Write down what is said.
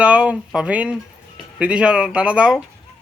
দাও puffin, Pritisha tata দাও।